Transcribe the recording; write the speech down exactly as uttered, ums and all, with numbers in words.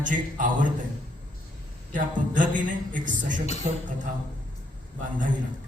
जे आवडतंय त्या पद्धतीने एक सशक्त कथा बांधावी लागते.